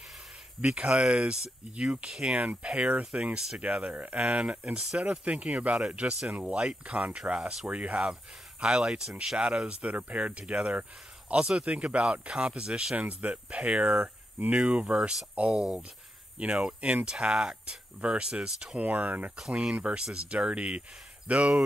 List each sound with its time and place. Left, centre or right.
0.6 s speech: right
16.3 s speech: right
18.8 s speech: right
19.5 s speech: centre